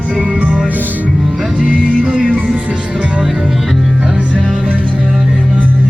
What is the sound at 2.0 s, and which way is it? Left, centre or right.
Speech, right.